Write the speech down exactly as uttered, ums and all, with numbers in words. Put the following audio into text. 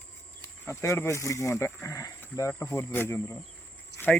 நான் third batch பிடிக்க மாட்டேன், டேரெக்டாக ஃபோர்த் பேட்ச் வந்துடுவேன். ஹைட்.